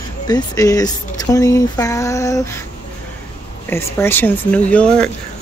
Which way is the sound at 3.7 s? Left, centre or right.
Centre.